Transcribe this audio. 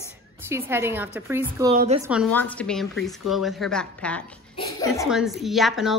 She's heading off to preschool. This one wants to be in preschool with her backpack. This one's yapping all